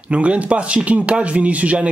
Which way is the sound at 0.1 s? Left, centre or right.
Right.